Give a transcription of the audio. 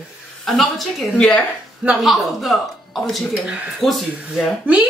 Another chicken? Yeah. Not me. Half of the other chicken. Of course you, yeah. Me?